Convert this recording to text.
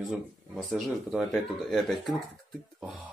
Внизу массажирует, потом опять туда, и опять.